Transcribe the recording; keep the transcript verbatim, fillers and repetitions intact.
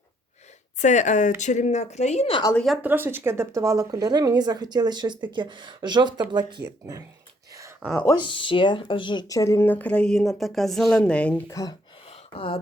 Це е, чарівна країна, але я трошечки адаптувала кольори, мені захотілося щось таке жовто-блакитне. А ось ще чарівна країна, така зелененька. А,